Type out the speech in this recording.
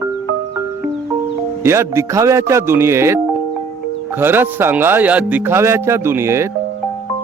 या दिखाव्याच्या दुनियेत, खरंच सांगा, या दिखाव्याच्या दुनियेत.